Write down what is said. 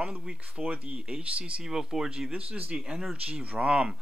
ROM of the week for the HTC Evo 4G. This is the EnergyROM.